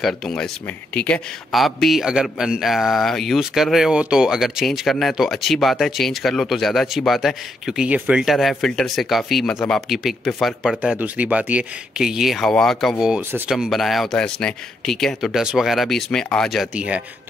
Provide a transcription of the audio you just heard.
कर दूंगा इसमें, ठीक है। आप भी अगर यूज़ कर रहे हो तो अगर चेंज करना है तो अच्छी बात है, चेंज कर लो तो ज़्यादा अच्छी बात है, क्योंकि ये फ़िल्टर है, फ़िल्टर से काफ़ी मतलब आपकी पिक पे फ़र्क पड़ता है। दूसरी बात ये कि ये हवा का वो सिस्टम बनाया होता है इसने, ठीक है, तो डस्ट वगैरह भी इसमें आ जाती है।